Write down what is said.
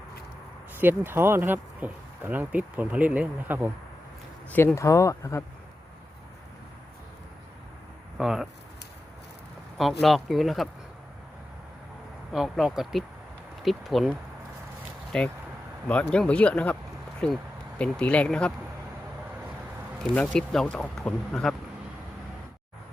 เซียนท้อนะครับนี่กำลังติดผลผลิตเลยนะครับ ผม เซียนท้อนะครับ ก็ ออกดอกอยู่นะครับ ออกดอกก็ติดผล แต่ บ่ยังบ่เยอะนะครับซึ่งเป็นปีแรกนะครับ ที่กำลังติดดอกออกผลนะครับ